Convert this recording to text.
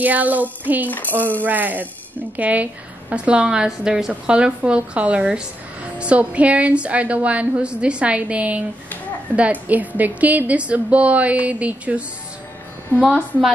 Yellow, pink, or red, okay? As long as there's a colorful colors. So parents are the one who's deciding that if their kid is a boy, they choose most.